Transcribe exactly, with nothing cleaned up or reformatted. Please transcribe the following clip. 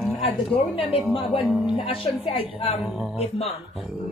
I don't remember if mom, well, I shouldn't say I, um, if mom.